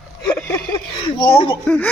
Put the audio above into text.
ও।